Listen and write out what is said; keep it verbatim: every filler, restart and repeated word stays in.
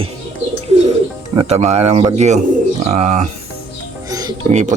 Natamaan ng bagyo. Ah, yung ipot.